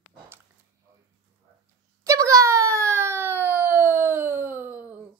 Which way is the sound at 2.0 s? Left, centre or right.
Centre.